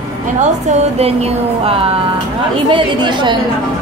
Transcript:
And also the new limited edition.